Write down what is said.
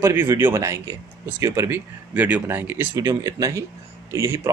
ऊपर भी वीडियो बनाएंगे, उसके ऊपर भी वीडियो बनाएंगे। इस वीडियो में इतना ही। तो यही।